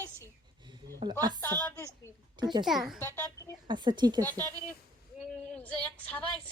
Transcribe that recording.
বলো, আচ্ছা ঠিক আছে, আচ্ছা ঠিক আছে।